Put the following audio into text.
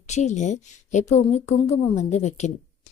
நெற்றியில் எப்போவுமே குங்குமம் வந்து வைக்கணும்.